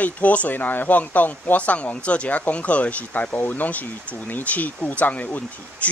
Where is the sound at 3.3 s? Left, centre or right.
Left.